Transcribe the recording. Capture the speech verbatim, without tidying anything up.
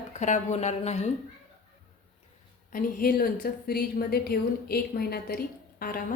खराब होणार नाही. आणि हे लोणचं फ्रीजमध्ये ठेवून एक महिना तरी आरामात.